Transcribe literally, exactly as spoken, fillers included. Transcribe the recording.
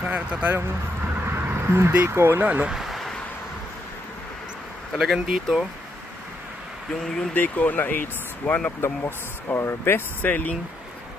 Nakita tayong Hyundai Kona, no? Talagang dito, yung Hyundai Kona, it's one of the most or best selling.